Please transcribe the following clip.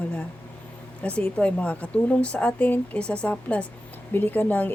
Kasi ito ay makakatulong sa atin kaysa sa haplas. Bili ka ng